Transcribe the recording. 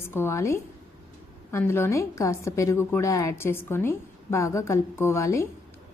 అందులోనే కాస్త పెరుగు కూడా యాడ్ చేసుకొని బాగా కలుపుకోవాలి.